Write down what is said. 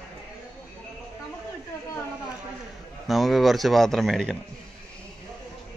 നമുക്ക് കുറച്ച് പാത്രം മേടിക്കണം.